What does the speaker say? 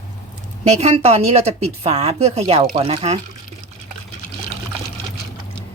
ในขั้นตอนนี้เราจะปิดฝาเพื่อเขย่าก่อนนะคะ